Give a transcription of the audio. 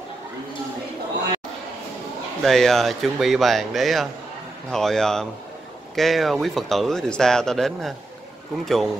Đây chuẩn bị bàn để hồi cái quý Phật tử từ xa ta đến cúng chuồng.